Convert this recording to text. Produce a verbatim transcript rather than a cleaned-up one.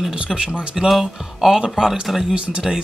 In the description box below, all the products that I used in today's